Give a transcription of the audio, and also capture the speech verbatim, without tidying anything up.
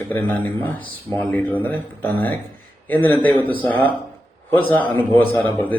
ನಾನು ನಿಮ್ಮ small leader ಅಂದರೆ ಪುಟ್ಟನಾಯಕ್. ಎಂದಿನಂತೆ ಇವತ್ತು ಸಹ ಹೊಸ ಅನುಭವ ಸಾರ ಬರೆದಿದ್ದೇನೆ.